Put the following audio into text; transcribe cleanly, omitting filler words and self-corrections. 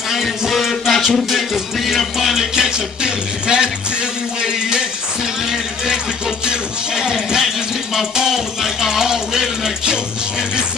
I ain't worried about you niggas. Me and money catch a feeling. Had to tell me where he at. Send man and back to go get him. And just hit my phone like I already done killed him. And this.